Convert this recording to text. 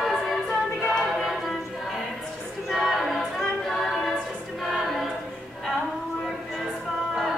Thousands of the getting in line. It's just a matter of time, honey, it's just a matter of time. I will work this far.